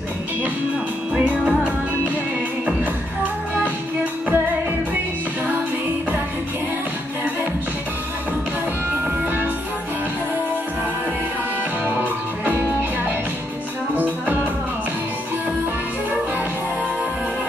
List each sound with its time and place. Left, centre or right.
3.6 s music: right
11.8 s music: right
13.9 s music: right